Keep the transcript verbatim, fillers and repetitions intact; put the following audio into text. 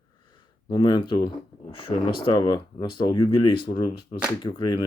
моменту, що настала, настав юбілей Служби безпеки України.